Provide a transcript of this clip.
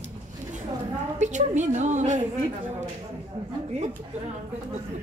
Picture me, no?